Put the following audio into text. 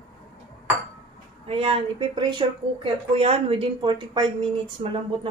Ayan, ipipressure cooker ko yan within 45 minutes. Malambot na.